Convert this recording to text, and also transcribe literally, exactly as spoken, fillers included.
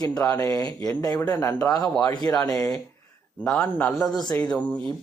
இருக்கின்றானே, என்னை விட நன்றாக வாழ்கிறானே, நான் நல்லது செய்தும்.